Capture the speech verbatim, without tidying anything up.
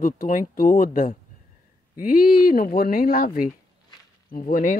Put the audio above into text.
Do Tonho toda. Ih, não vou nem lá ver. Não vou nem.